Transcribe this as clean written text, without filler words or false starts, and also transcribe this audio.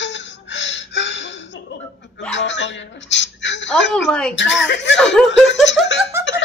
Oh my god.